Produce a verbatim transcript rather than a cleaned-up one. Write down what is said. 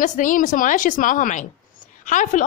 الناس التانيين ما سمعوهاش يسمعوها معانا. حرف ال.